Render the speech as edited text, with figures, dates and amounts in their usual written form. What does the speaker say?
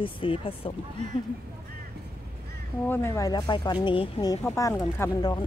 ฤาษีผสม โอ้ยไม่ไหวแล้วไปก่อนหนีพ่อบ้านก่อนค่ะมันร้อน